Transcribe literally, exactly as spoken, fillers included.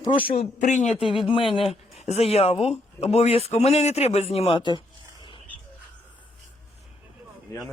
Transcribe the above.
Прошу прийняти від мене заяву. Обов'язково. Мене не треба знімати. Я не.